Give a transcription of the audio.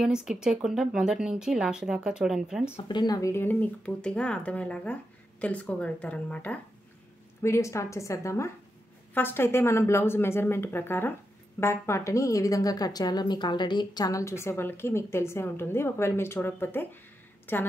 వీడియోని స్కిప్ చేయకుండా మొదటి నుంచి లాస్ట్ దాకా చూడండి ఫ్రెండ్స్. అప్పుడే నా వీడియోని మీకు పూర్తిగా అర్థమయ్యేలాగా తెలుసుకోగలుగుతారనమాట. వీడియో స్టార్ట్ చేసేద్దామా? ఫస్ట్ అయితే మనం బ్లౌజ్ మెజర్మెంట్ ప్రకారం బ్యాక్ పార్ట్ని ఏ విధంగా కట్ చేయాలో మీకు ఆల్రెడీ ఛానల్ చూసే వాళ్ళకి మీకు తెలిసే ఉంటుంది. ఒకవేళ మీరు చూడకపోతే ఛానల్